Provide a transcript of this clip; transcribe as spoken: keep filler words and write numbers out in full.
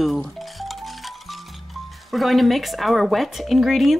We're going to mix our wet ingredients.